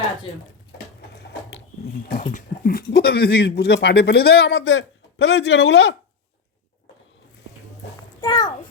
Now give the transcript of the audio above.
আছে। কোথায় দিয়েছিস? ফুচকা ফাটে ফেলে দে আমাদের, ফেলে দিচ্ছি কেন ওগুলো? দাও।